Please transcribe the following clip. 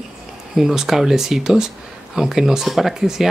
Unos cablecitos, aunque no sé para qué sea.